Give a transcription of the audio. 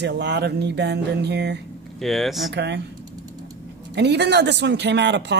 See a lot of knee bend in here. Yes. Okay. And even though this one came out of